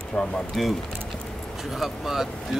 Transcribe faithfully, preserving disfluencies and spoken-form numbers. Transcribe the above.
Drop my dude. Drop my dude.